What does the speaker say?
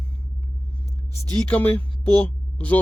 Стійками по.